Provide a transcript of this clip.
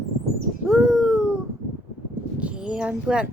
โอเคค่ะเพื่อน